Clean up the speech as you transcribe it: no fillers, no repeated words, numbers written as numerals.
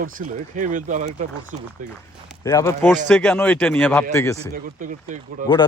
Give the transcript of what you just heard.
ছিল, খেয়ে ফেলতো, আর একটা পড়ছে পড়তে গেছে। এ আবার পড়ছে কেন এটা নিয়ে ভাবতে গেছে। চিন্তা করতে করতে গোটা। গোটা।